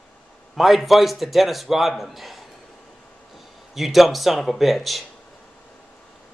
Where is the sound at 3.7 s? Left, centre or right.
Centre.